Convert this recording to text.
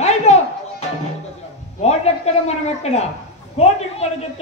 వాళ్ళెక్కడ మనం ఎక్కడ? కోటికి పడగెత్తే.